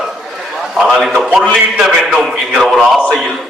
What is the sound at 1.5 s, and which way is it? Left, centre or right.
A man's voice, centre.